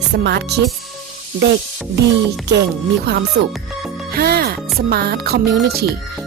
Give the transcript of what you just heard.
Smart Kids เด็กดีเก่งมีความสุข 5. Smart Community.